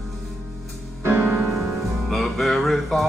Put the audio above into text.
The very thought.